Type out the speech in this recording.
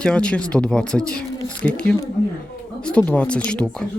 Дитячі 120. Скільки? 120 штук.